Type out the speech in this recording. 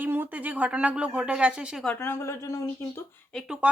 এই মুহূর্তে যে ঘটনাগুলো ঘটে গেছে সেই ঘটনাগুলোর জন্য উনি কিন্তু একটু।